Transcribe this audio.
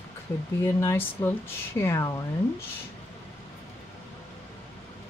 Could be a nice little challenge.